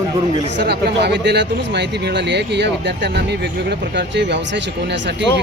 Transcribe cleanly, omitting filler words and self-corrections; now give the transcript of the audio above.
करून गेली. सर, आपल्या महाविद्यालयातूनच माहिती मिळाली आहे की या विद्यार्थ्यांना आम्ही वेगवेगळ्या प्रकारचे व्यवसाय शिकवण्यासाठी.